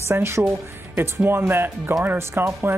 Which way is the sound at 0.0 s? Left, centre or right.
Right.